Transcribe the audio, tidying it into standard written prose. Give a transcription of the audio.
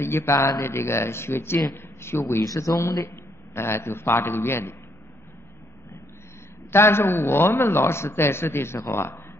一般的这个学经、学唯识宗的，就发这个愿的。但是我们老师在世的时候啊。